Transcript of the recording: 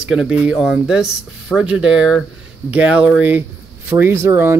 It's going to be on this Frigidaire Gallery freezer on